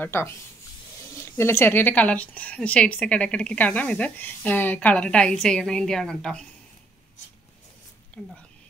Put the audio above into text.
കേട്ടോ. ഇതിൽ ചെറിയൊരു കളർ ഷെയ്ഡ്സൊക്കെ ഇടയ്ക്കിടയ്ക്ക് കാണാം. ഇത് കളർ ഡൈ ചെയ്യണതിന്റെയാണ് കേട്ടോ. കണ്ടോ?